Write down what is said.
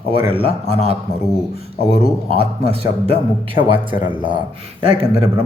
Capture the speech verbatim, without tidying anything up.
ಅವರೆಲ್ಲ ಅನಾತ್ಮರು. ಅವರು ಆತ್ಮಶಬ್ದ ಮುಖ್ಯವಾಚ್ಯರಲ್ಲ. ಯಾಕೆಂದರೆ ಬ್ರಹ್ಮ.